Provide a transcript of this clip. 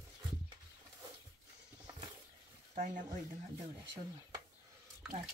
تاینم اویدم دوره شو.